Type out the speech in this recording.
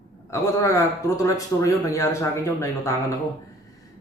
Ako talaga, true to life story yun, nangyari sa akin yun, na inutangan ako.